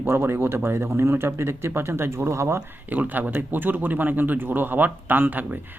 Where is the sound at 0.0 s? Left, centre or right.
Right.